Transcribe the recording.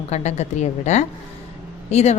கண்டங்கத்திரியை விட. இதை